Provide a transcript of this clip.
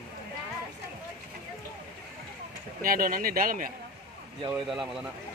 Ini adonannya di dalam ya? Iya, di dalam adonan.